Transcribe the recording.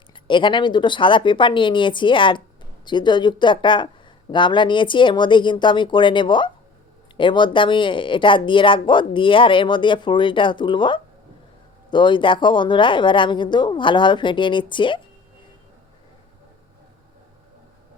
এখানে আমি দুটো সাদা পেপার নিয়ে নিয়েছি আর ছিদ্রযুক্ত একটা গামলা নিয়েছি, এর মধ্যেই কিন্তু আমি করে নেব। এর মধ্যে আমি এটা দিয়ে রাখবো, দিয়ে আর এর মধ্যে ফুলটা তুলব। তো ওই দেখো বন্ধুরা, এবারে আমি কিন্তু ভালোভাবে ফেটিয়ে নিচ্ছি।